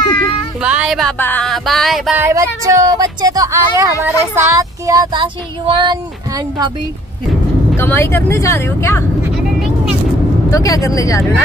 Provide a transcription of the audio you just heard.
Bye बाबा, bye bye बच्चों। बच्चे तो आ गए हमारे साथ, किया ताशी, युवान एंड भाभी। कमाई करने जा रहे हो क्या? तो क्या करने जा रहे हो?